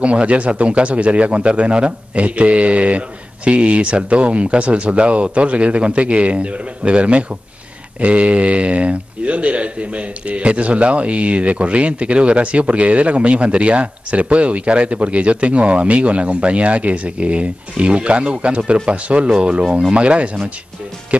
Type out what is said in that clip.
Como ayer saltó un caso que ya le voy a contar también ahora. Sí, saltó un caso del soldado Torre, que yo te conté que... De Bermejo. De Bermejo. ¿Y de dónde era este soldado? Y de Corriente creo que era sido, porque de la compañía de Infantería A se le puede ubicar a este, porque yo tengo amigos en la compañía A y buscando, pero pasó lo más grave esa noche. Sí. ¿Qué